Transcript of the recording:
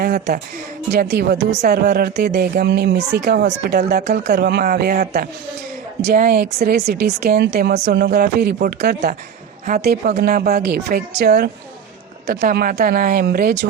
હતા, જ્યાંથી વધુ સારવાર અર્થે દહેગામની મિસિકા હોસ્પિટલ દાખલ કરવામાં આવ્યા હતા, જ્યાં x ray, CT scan તેમજ સોનોગ્રાફી રિપોર્ટ કરતા હાથે પગના ભાગે ફ્રેક્ચર તથા માથાના હેમરેજ.